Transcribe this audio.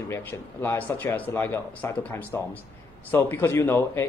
Reaction, like such as like cytokine storms. So because you know,